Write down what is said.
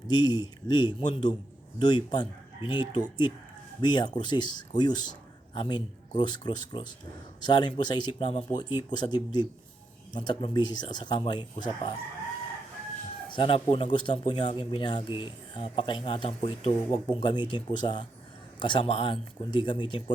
Dei, Li, Mundum, Dui, Pan, Benito, It, Via, Crucis, Cuyus, Amin, Cross, Cross, Cross. Salin po sa isip lamang po, ipo sa dibdib ng tatlong bisis sa kamay o sa paa. Sana po nagustuhan po niyo aking binahagi. Pakaingatan po ito. Huwag pong gamitin po sa kasamaan, kundi gamitin po.